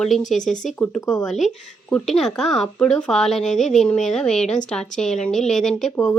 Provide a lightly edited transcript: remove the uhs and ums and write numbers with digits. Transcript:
Folding చేసేసి కుట్టుకోవాలి. కుట్టినాక అప్పుడు ఫాల్ అనేది దీని మీద వేయడం స్టార్ట్ చేయాలండి. లేదంటే పోగు.